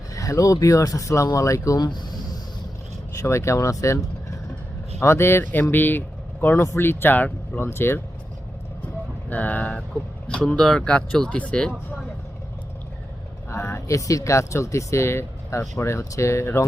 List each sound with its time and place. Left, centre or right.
0.1 s speech: left
1.8 s a sound: left
3.2 s speech: left
6.6 s speech: left
9.3 s speech: left
13.5 s speech: left